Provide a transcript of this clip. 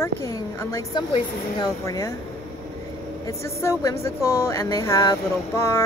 Parking, unlike some places in California. It's just so whimsical, and they have little bars.